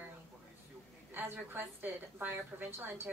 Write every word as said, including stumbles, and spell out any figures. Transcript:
As requested by our provincial.